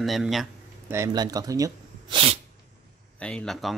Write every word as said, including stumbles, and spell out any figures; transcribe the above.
Anh em nha. Để em lên con thứ nhất. Đây là con.